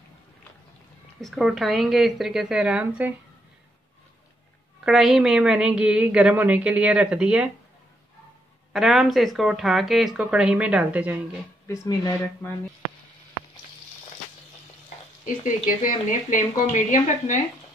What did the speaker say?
इसको उठाएंगे इस तरीके से आराम से। कढ़ाई में मैंने घी गर्म होने के लिए रख दिया है। आराम से इसको उठा के इसको कढ़ाई में डालते जाएंगे। बिस्मिल्लाहिर्रहमानिर्रहीम। इस तरीके से हमने फ्लेम को मीडियम रखना है।